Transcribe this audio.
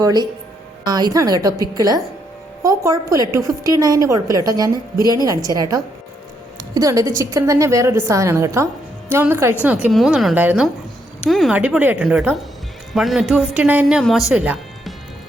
പൊളി. ആ, ഇതാണ് കേട്ടോ പിക്കിള്. ഓ, കുഴപ്പമില്ല, 259-ന് കുഴപ്പമില്ല കേട്ടോ. ഞാൻ ബിരിയാണി കാണിച്ചു തരാം കേട്ടോ. ഇതുണ്ട്, ഇത് ചിക്കൻ തന്നെ വേറൊരു സാധനമാണ് കേട്ടോ. ഞാൻ ഒന്ന് കഴിച്ചു നോക്കി, മൂന്നെണ്ണം ഉണ്ടായിരുന്നു. അടിപൊളിയായിട്ടുണ്ട് കേട്ടോ. 259-ന് മോശമില്ല.